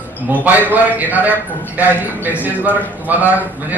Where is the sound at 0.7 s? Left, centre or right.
Right.